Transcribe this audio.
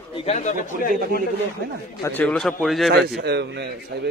আচ্ছা, এগুলো সব পরিযায়ী পাখি। মানে।